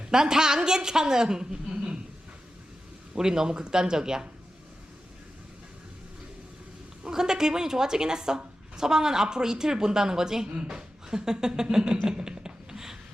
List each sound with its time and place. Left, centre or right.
0.1 s a woman's voice: centre
3.2 s a woman's voice: centre
7.0 s a woman's voice: centre
12.0 s a sound: centre